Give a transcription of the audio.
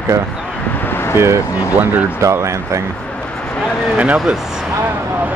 The Wonder.land thing. And now this.